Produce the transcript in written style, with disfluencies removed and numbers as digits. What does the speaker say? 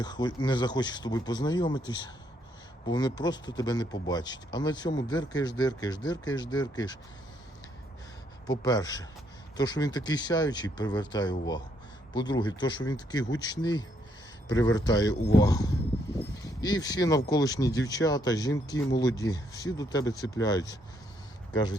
Не захоче з тобою познайомитись, бо вони просто тебе не побачать. А на цьому диркаєш, диркаєш, диркаєш, диркаєш. По-перше, то, що він такий сяючий, привертає увагу. По-друге, то, що він такий гучний, привертає увагу. І всі навколишні дівчата, жінки молоді, всі до тебе цепляються. Кажуть,